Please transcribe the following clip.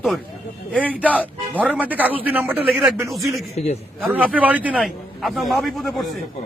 এইটা ঘরের মধ্যে কাগজ দিয়ে নাম্বারটা লিখে রাখবেন, ওসি লিখে, কারণ আপনি বাড়িতে নাই, আপনার মা বিপদে পড়ছে।